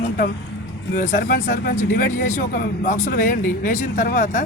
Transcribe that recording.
ఉంటాం. సర్పంచ్ డివైడ్ చేసి ఒక బాక్సులో వేయండి. వేసిన తర్వాత.